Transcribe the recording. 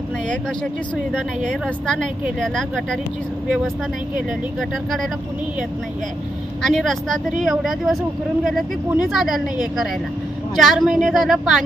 नाही आहे, कशाची सुविधा नाही आहे, रस्ता नाही केलेला, गटारीची व्यवस्था नाही केलेली, गटार काढायला कुणी येत नाही आहे आणि रस्ता तरी एवढ्या दिवस उकरून गेले की कुणीच आलेलं नाही आहे करायला. 4 महिने झालं पाणी.